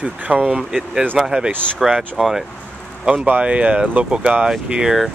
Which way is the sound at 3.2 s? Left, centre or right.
Right.